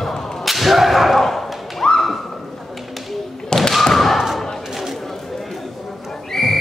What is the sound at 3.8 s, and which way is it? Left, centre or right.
Thump, centre.